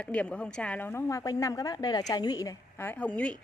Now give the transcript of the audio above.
Đặc điểm của hồng trà nó hoa quanh năm các bác. Đây là trà nhụy này. Đấy, hồng nhụy.